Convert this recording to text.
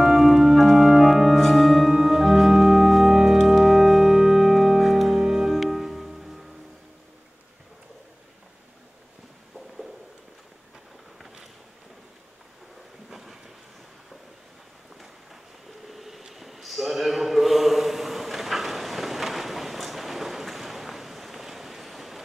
Să ne rugăm.